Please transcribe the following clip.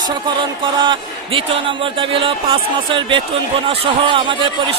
করণ করা। দ্বিতীয় নম্বর দাবি হলো 5 মাসের বেতন বোনাস সহ আমাদের।